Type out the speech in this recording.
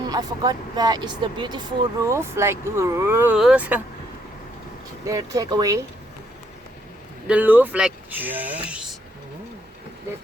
I forgot where is the beautiful roof, like they take away the roof like they.